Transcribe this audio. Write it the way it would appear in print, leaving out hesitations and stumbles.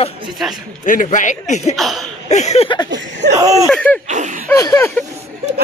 In the back.